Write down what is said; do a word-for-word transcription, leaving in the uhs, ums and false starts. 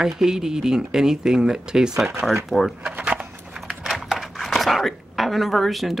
I hate eating anything that tastes like cardboard. Sorry, I have an aversion to